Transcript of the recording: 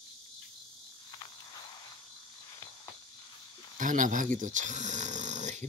단합하기도 참.